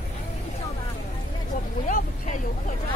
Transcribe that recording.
我不要拍游客照。